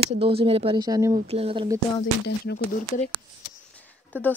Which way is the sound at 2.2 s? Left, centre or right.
Left.